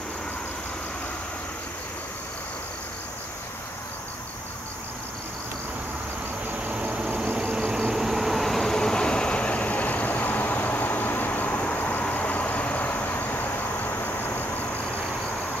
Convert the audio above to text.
(no speech)